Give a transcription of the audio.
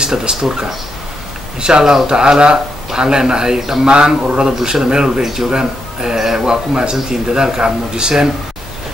Dastuurka, insha Allahu tacaala, waxaan leenahay dhammaan ururada bulshada meel walba ay joogaan, waa ku mahadsantihiin dadaalka aada muujiseen.